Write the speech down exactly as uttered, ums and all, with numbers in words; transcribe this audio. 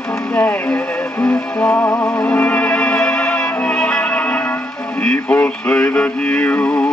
Say it isn't so. People say that you.